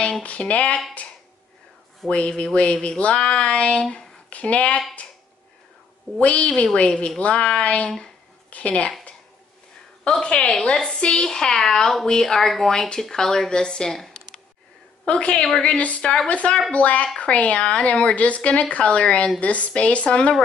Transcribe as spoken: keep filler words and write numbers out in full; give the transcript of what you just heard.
Connect, wavy, wavy line, connect, wavy, wavy line, connect. Okay, let's see how we are going to color this in. Okay, we're going to start with our black crayon and we're just going to color in this space on the